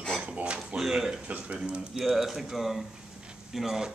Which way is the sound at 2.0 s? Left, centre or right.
Centre.